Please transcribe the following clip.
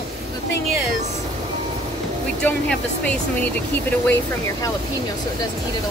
The thing is, we don't have the space and we need to keep it away from your jalapeno so it doesn't eat it.